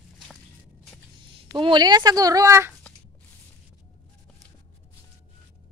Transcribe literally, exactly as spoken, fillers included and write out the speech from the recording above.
Pumuli na sa guro ah.